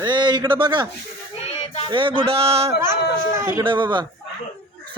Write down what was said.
ए, इकडे बघा. ए गुडा, इकडे बाबा.